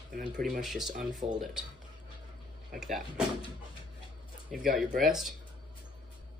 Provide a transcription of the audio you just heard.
And then pretty much just unfold it like that. You've got your breast.